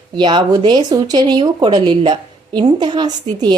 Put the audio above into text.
ಯಾವುದೇ ಸೂಚನೆಯೂ ಕೊಡಲಿಲ್ಲ. ಇಂತಹ ಸ್ಥಿತಿಯಲ್ಲಿ.